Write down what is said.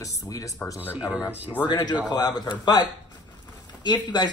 The sweetest person I've ever met. We're gonna do a collab with her, but if you guys